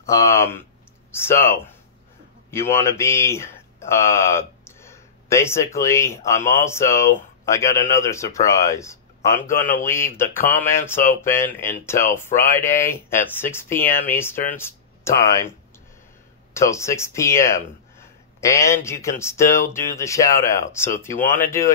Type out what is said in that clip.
So, you want to be, basically, I got another surprise. I'm going to leave the comments open until Friday at 6 p.m. Eastern Time, till 6 p.m. And you can still do the shout out. So if you want to do a